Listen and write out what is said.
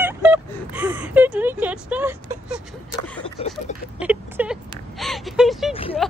You didn't catch that? I did. You should go.